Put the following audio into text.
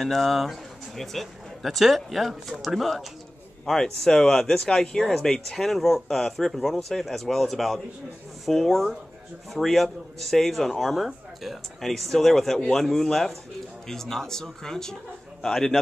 And that's it. That's it. Yeah, pretty much. All right, so this guy here has made 10 3-up invulnerable save, as well as about 4 3-up saves on armor. Yeah. And he's still there with that one wound left. He's not so crunchy. I did nothing.